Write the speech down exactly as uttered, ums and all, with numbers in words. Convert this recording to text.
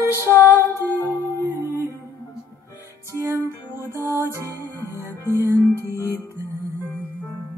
上的云，见不到街边的灯。